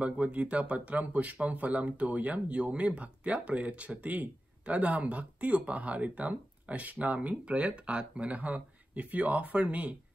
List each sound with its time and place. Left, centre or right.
0.0 s speech: right